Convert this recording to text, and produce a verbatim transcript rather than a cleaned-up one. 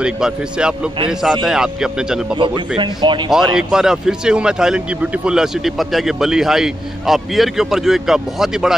एक बार फिर से आप लोग मेरे साथ हैं आपके अपने चैनल बाबा वुड पे। और एक बार फिर से हूं मैं थाईलैंड की ब्यूटीफुल सिटी पत्या के बली हाई पियर के ऊपर, जो एक बहुत ही बड़ा।